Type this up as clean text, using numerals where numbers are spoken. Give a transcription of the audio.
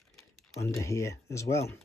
under here as well.